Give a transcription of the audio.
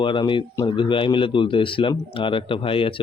আর আমি মানে দুই ভাই মিলে তুলতে এসেছিলাম, আর একটা ভাই আছে।